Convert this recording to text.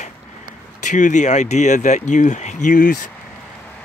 to the idea that you use